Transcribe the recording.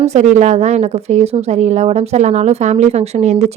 சரியில்லாதான் எனக்கு ஃபேஸும் சரியில்லை. உடம்பு சரியில்லைனாலும் ஃபேமிலி ஃபங்க்ஷன் எந்திரிச்சு.